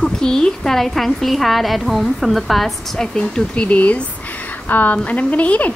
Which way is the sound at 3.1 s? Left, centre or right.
Centre.